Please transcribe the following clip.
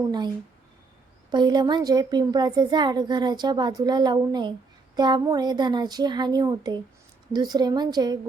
नाही. पहिलं म्हणजे पिंपळाचे झाड घराच्या बाजूला लावू नये, त्यामुळे धनाची हानी होते. दुसरे म्हणजे.